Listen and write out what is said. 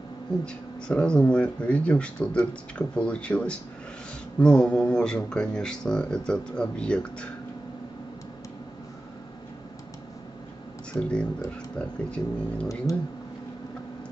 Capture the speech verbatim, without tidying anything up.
Видите, сразу мы видим, что дырочка получилась. Но мы можем, конечно, этот объект, цилиндр, так, эти мне не нужны.